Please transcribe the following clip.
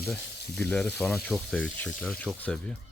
Gülleri falan çok seviyor, çiçekleri çok seviyor.